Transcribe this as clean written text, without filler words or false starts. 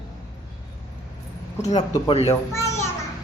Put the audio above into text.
कुठे लागतो पडल्यावर?